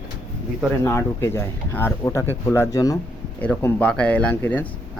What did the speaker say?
ভিতরে না ঢুকে যায়। আর ওটাকে খোলার জন্য এরকম বাঁকা এলাঙ্কি রেঞ্জ।